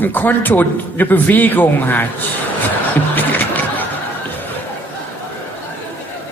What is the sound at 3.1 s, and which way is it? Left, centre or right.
Music, left.